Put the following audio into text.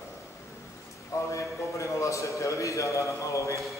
Ali pobrinula se televizija da nam malo ovim.